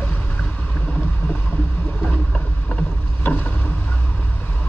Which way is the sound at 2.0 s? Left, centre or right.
Centre.